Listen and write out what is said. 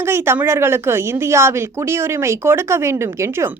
இலங்கை தமிழர்களுக்கு இந்தியாவில் குடியுரிமை கொடுக்க வேண்டும் என்றும்.